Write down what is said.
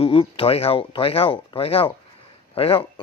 อึบถอยเข้า ถอยเข้า ถอยเข้า ถอยเข้า